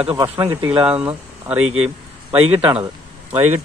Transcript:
ഭക്ഷണം കിട്ടിയില്ല എന്ന് അറിയിക്കുകയും വൈകിട്ടാണത്. വൈകിട്ട്.